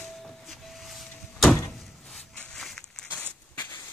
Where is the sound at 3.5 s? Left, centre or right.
Left.